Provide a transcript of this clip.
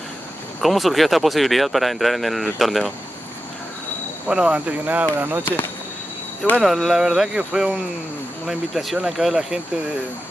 ¿Cómo surgió esta posibilidad para entrar en el torneo? Bueno, antes que nada, buenas noches. Y bueno, la verdad que fue una invitación acá de la gente de